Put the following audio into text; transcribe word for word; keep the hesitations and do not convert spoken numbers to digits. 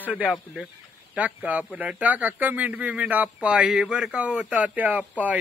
असू दे आपलं, टाका आपलं, टाका कमेंट बिमेंट. आप्पा हे बर का होता त्या आप्पा.